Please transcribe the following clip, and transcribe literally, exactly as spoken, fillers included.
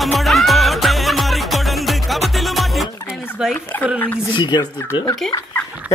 I'm his wife for a reason. She guessed it. Okay.